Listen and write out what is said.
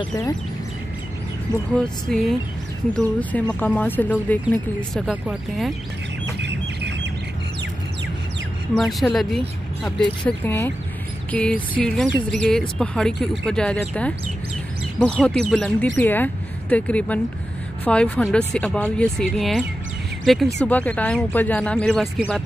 जाता है। बहुत सी दूर से मकामात से लोग देखने के लिए इस जगह को आते हैं। माशाल्लाह जी, आप देख सकते हैं कि सीढ़ियों के ज़रिए इस पहाड़ी के ऊपर जाया जाता है। बहुत ही बुलंदी पे है, तकरीबन 500 से अबाव ये सीढ़ियाँ हैं। लेकिन सुबह के टाइम ऊपर जाना मेरे बस की बात।